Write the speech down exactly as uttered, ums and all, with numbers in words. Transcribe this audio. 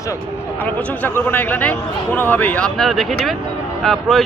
দর্শক, আমরা প্রশংসা করবো না এগুলা নিয়ে কোনোভাবেই, আপনারা দেখে নেবেন। প্রয়োজন।